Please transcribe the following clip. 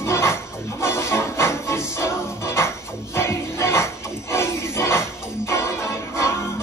(no speech)